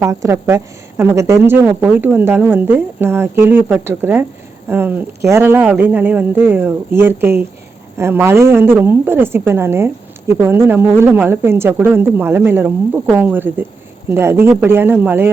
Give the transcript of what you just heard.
பார்க்குறப்ப நமக்கு தெரிஞ்சவங்க போயிட்டு வந்தாலும் வந்து நான் கேள்விப்பட்டிருக்கிறேன். கேரளா அப்படின்னாலே வந்து இயற்கை, மழையை வந்து ரொம்ப ரசிப்பேன் நான். இப்போ வந்து நம்ம ஊரில் மழை பெஞ்சால் கூட வந்து மழை மேலே ரொம்ப கோவம் வருது. இந்த அதிகப்படியான மழையை.